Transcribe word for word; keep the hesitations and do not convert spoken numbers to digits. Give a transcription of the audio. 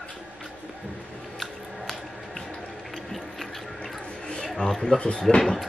아, 불닭소스 맵다.